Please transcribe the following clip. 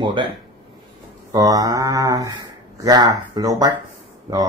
Một đấy, có ga flowback đó.